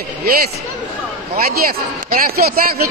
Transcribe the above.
Есть. Молодец. Хорошо, так же.